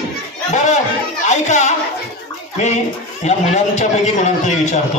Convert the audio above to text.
बरं ऐका, मी या मुलांच्या पैकी कोणाला तरी विचारतो.